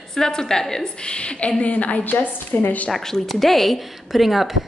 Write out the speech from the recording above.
So that's what that is. And then I just finished actually today putting up